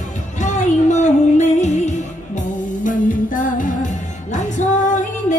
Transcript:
太無味，無問答，懶睬你。